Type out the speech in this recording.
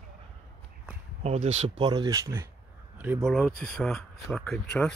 Ovde su porodični ribolovci, svaka im čast.